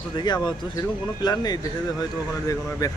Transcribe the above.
তো দেখি আপাতত সেরকম কোনো প্ল্যান নেই, দেখে যে হয়তো ওখানে যে কোনো।